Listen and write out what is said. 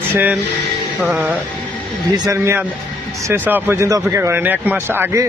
ভিসার মেয়াদ শেষ হওয়া পর্যন্ত অপেক্ষা করেন, এক মাস আগে।